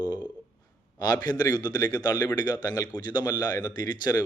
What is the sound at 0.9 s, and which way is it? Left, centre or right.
Speech, left.